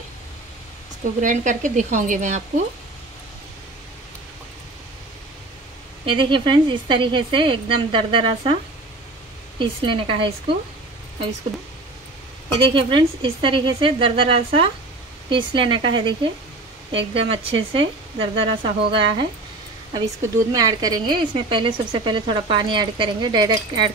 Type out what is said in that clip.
इसको ग्राइंड करके दिखाऊंगी मैं आपको। ये देखिए फ्रेंड्स, इस तरीके से एकदम दरदरा सा पीस लेने का है इसको। अब इसको ये देखिए फ्रेंड्स, इस तरीके से दरदरा सा पीस लेने का है। देखिए एकदम अच्छे से दरदरा सा हो गया है। अब इसको दूध में ऐड करेंगे। इसमें सबसे पहले थोड़ा पानी ऐड करेंगे, डायरेक्ट ऐड।